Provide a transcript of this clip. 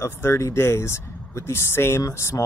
Of 30 days with the same small